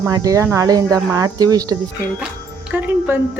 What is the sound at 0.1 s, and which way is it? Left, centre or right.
Speech, right.